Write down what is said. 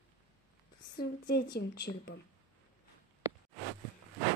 С вот этим черепом.